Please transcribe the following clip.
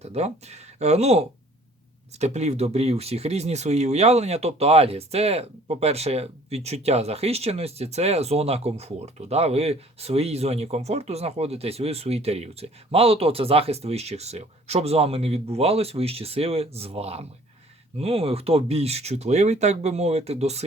Да? Ну, в теплі, в добрі у всіх різні свої уявлення. Тобто Альгіс — це, по-перше, відчуття захищеності, це зона комфорту. Да? Ви в своїй зоні комфорту знаходитесь, ви в своїй тарілці. Мало того, це захист вищих сил. Що б з вами не відбувалось, вищі сили з вами. Ну, хто більш чутливий, так би мовити, до сил.